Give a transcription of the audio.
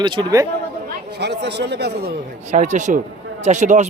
ছুটবে? 450 হলে বেচা যাবে ভাই। 450, 410।